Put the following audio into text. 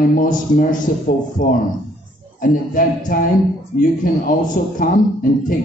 Most merciful form. And at that time, you can also come and take